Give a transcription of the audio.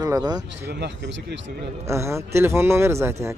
Naqdga bo'lsa kelishtirib beradi. Aha, telefon nomeringizni ayting.